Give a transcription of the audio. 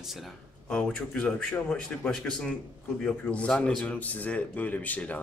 Mesela. Aa, o çok güzel bir şey ama işte başkasının kodu yapıyor olması lazım. Zannediyorum size böyle bir şey lazım.